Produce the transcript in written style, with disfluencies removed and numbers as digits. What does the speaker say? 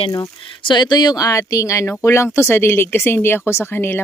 Ano. So ito yung ating ano, kulang to sa dilig kasi hindi ako sa kanila.